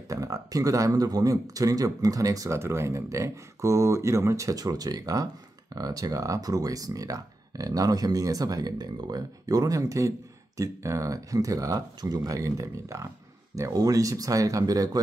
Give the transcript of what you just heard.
핑크 다이아몬드를 보면 전형적 붕탄 X가 들어가 있는데 그 이름을 최초로 제가 부르고 있습니다. 나노 현미경에서 발견된 거고요. 이런 형태가 종종 발견됩니다. 네, 5월 24일 감별했고요.